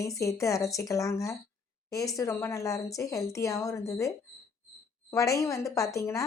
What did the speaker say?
சேர்த்து அரைச்சிக்கலாங்க. டேஸ்ட்டு ரொம்ப நல்லா இருந்துச்சு, ஹெல்த்தியாகவும் இருந்தது. வடையும் வந்து பார்த்திங்கன்னா.